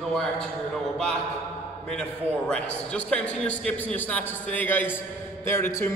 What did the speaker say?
No arch in your lower back. Minute 4 rest. So just counting your skips and your snatches today, guys. They're the two.